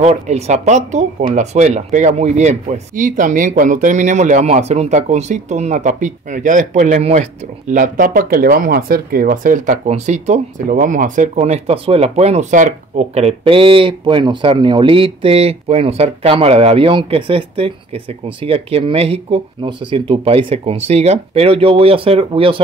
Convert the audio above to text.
El zapato con la suela, pega muy bien pues. Y también cuando terminemos le vamos a hacer un taconcito, una tapita. Bueno, ya después les muestro la tapa que le vamos a hacer, que va a ser el taconcito. Se lo vamos a hacer con esta suela. Pueden usar o crepé, pueden usar neolite, pueden usar cámara de avión, que es este, que se consigue aquí en México. No sé si en tu país se consiga, pero yo voy a usar